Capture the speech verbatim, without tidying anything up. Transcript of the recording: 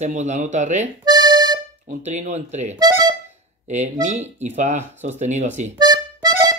Hacemos la nota re, un trino entre eh, mi y fa sostenido así.